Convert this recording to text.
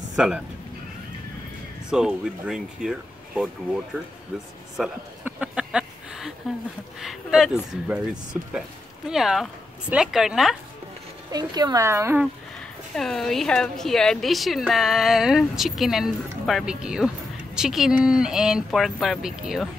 Salad. So we drink here hot water with salad. That is very super. Yeah, it's lekker, na? Thank you, ma'am. We have here additional chicken and barbecue. Chicken and pork barbecue.